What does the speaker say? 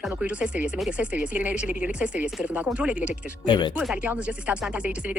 Ekran okuyucu ses seviyesi medya ses seviyesi yerine erişilebilirlik ses seviyesi tarafından kontrol edilecektir. Uyarı, Evet. Bu özellik yalnızca sistem sentezleyicisini.